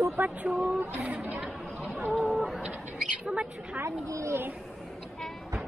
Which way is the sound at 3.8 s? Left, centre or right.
Right.